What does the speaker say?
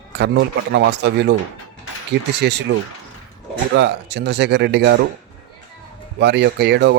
కర్నూలు పట్టణ వాస్తవ్యులు కీర్తిశేషులు ఊరా చంద్రశేఖర్ రెడ్డి గారు వారి యొక్క 7వ.